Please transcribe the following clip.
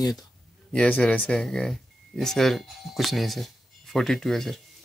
ये तो। ये सर ऐसे है क्या? ये सर कुछ नहीं है सर, 42 है सर।